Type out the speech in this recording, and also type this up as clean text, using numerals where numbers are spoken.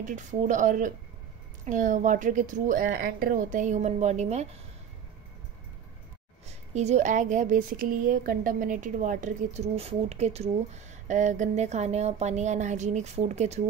Food और water के through enter होते हैं ह्यूमन बॉडी में। ये जो एग है बेसिकली ये कंटामिनेटेड वाटर के थ्रू, फूड के थ्रू, गंदे खाने और पानी, अनहाइजीनिक फूड के थ्रू।